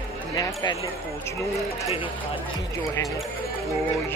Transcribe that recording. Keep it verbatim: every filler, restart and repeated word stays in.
मैं पहले पूछ लूँ कि हाजी जो हैं वो।